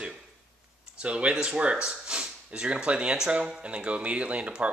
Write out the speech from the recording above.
So the way this works is you're going to play the intro and then go immediately into part